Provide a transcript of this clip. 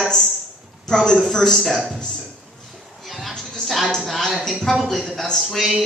That's probably the first step. Yeah, and actually just to add to that, I think probably the best way